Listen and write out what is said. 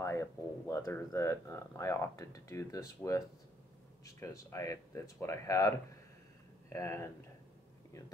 Pliable leather that I opted to do this with, just because it's what I had, and you know,